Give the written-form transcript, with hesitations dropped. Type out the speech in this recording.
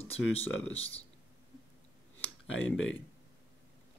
Two serviced, A and B.